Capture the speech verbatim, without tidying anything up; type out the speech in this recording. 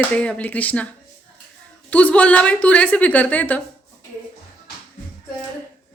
ते आपली कृष्णा. तूच बोल ना बाई, तू रेसिपी करते इथं. ओके, तर.